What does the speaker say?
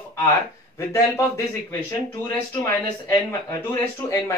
R. With the help of this equation, 2 raised to minus n, 2 raised to n.